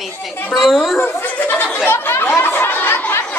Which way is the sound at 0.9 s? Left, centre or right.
Left.